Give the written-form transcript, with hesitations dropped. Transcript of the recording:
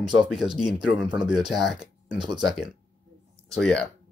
Himself because Gin threw him in front of the attack in a split second. So yeah.